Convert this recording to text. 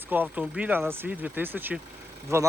Автомобіля на свій 2012.